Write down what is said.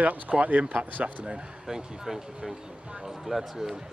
That was quite the impact this afternoon. Thank you, thank you, thank you. I was glad to.